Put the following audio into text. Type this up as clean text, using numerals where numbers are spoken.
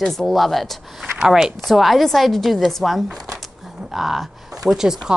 Just love it. All right, so I decided to do this one, which is called